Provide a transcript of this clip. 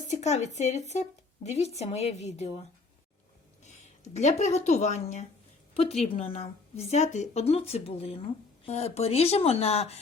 Цікавить цей рецепт, дивіться моє відео. Для приготування потрібно нам взяти одну цибулину, поріжемо на